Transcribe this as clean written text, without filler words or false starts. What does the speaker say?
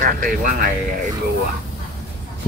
Khác đi quán này im ru à.